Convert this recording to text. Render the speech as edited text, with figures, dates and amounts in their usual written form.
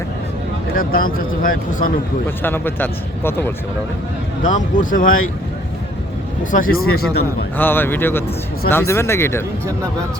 এটার দাম চাচ্ছে ভাই 95। 95 চাচ্ছে। কত বলছে মোটামুটি? দাম করছে ভাই 85-86 দাম ভাই। হ্যাঁ ভাই, ভিডিও করতেছি। দাম দেবেন নাকি এটার? কিনছেন না।